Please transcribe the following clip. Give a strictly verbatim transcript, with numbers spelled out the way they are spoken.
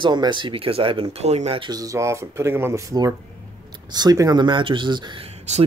It's all messy because I've been pulling mattresses off and putting them on the floor, sleeping on the mattresses, sleeping.